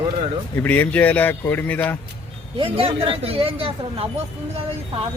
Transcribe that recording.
ఇప్పుడు ఏం చేయాలా కోడి మీద? ఏం చేస్తారంటే ఏం చేస్తారు, నవ్వు వస్తుంది కదా ఈ సాగు.